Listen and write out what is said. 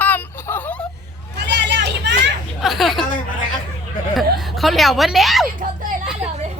อม เขาแล้วเบิดแล้ว เขาเคยล่าแล้วเลย